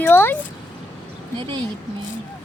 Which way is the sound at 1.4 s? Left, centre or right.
Centre.